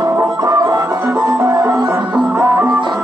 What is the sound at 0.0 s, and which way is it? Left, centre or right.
Music, right.